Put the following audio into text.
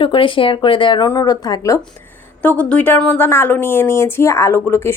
করে শেয়ার করে দেওয়ার অনুরোধ থাকলো। তো দুইটার মতন আলু নিয়ে নিয়েছি, আলুগুলোকে।